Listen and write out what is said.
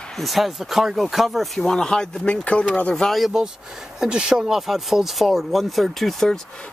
This has the cargo cover if you want to hide the mink coat or other valuables, and just showing off how it folds forward, 1/3, 2/3.